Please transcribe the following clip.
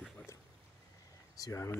Ciudadanos.